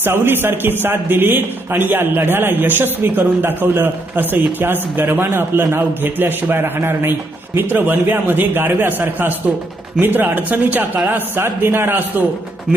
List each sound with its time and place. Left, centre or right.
0.0 s a man's voice: right